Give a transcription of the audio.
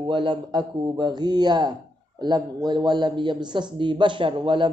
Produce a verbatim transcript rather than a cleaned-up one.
Walam aku baghiya lam walam yamsasni bashar walam.